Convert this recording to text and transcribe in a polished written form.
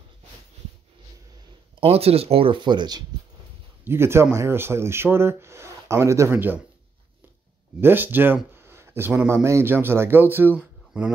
Onto this older footage. You can tell my hair is slightly shorter. I'm in a different gym. This gym is one of my main gyms that I go to when I'm